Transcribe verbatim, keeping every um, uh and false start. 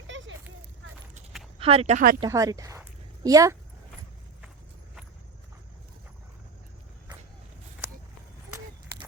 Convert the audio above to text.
Heart heart heart या.